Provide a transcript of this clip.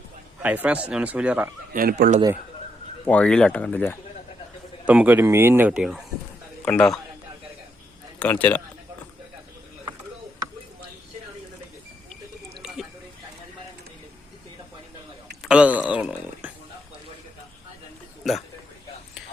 Hi friends, ഞാൻ സൂര്യറ. ഞാനിപ്പോൾ ഉള്ളത് പുഴയിലാട്ടം, കണ്ടില്ലേ? ഇപ്പം നമുക്കൊരു മീനിനെ കിട്ടിയോ? കണ്ടോ? കാണിച്ചുതരാം. അതാ. ഇതാ.